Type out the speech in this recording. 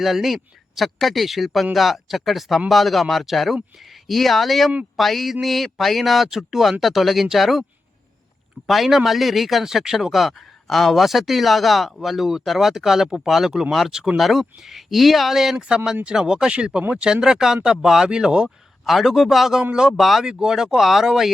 శిలల్ని చక్కటి శిల్పంగా, చక్కటి స్తంభాలుగా మార్చారు. ఈ ఆలయం పైన చుట్టూ అంతా తొలగించారు. పైన మళ్ళీ రీకన్స్ట్రక్షన్ ఒక వసతిలాగా వాళ్ళు తర్వాత కాలపు పాలకులు మార్చుకున్నారు. ఈ ఆలయానికి సంబంధించిన ఒక శిల్పము చంద్రకాంత బావిలో అడుగు భాగంలో బావి గోడకు 6వ